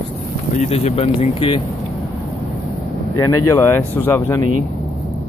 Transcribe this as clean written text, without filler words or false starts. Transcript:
Vidíte, že benzinky, je neděle, jsou zavřený.